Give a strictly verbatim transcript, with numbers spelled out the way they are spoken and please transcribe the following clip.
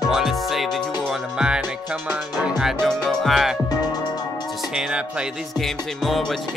Wanna say that you were on the mind and come on, I don't know, I just cannot play these games anymore, but you